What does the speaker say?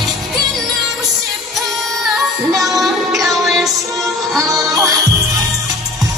빛나고 싶어. Now I'm going slow.